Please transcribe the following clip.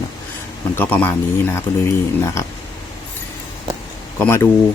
มันก็ประมาณนี้นะเพื่อนๆพี่นะครับ ก็มาดู